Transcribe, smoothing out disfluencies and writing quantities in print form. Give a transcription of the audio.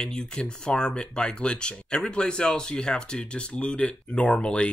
and you can farm it by glitching. Every place else you have to just loot it normally.